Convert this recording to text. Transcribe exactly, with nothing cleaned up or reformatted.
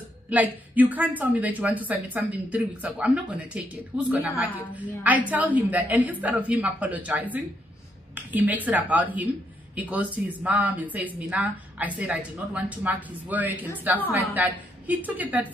Like, you can't tell me that you want to submit something three weeks ago. I'm not going to take it. Who's going to mark it? Yeah, yeah, I tell him that. And instead of him apologizing, he makes it about him. He goes to his mom and says, Mina, I said I did not want to mark his work and That's stuff like that. He took it that.